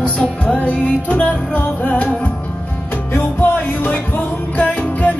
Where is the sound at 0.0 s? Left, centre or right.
Left.